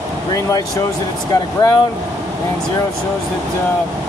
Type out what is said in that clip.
Green light shows that it's got a ground, and zero shows that